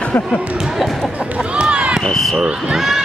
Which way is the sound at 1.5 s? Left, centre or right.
Right.